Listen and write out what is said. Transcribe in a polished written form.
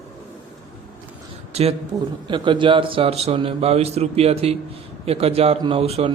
જેતપુર 1422 રૂપિયાથી 1900.